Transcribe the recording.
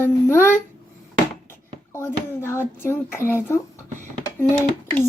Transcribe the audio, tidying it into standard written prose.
어디서 나왔지만 그래도 오늘.